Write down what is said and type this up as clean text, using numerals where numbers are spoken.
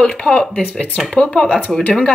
Pulled pork. This, it's not pulled pork, that's what we're doing, guys.